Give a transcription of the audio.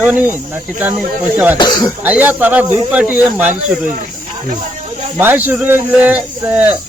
নি না কিতানি কইতে পারে। আইয়া তারা দুই পার্টি মাইর শুরু হয়ে গেল। মাইর শুরু হইলে।